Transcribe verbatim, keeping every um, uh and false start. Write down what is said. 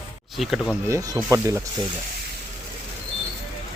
చీకటిగా ఉంది. Super deluxe Teja.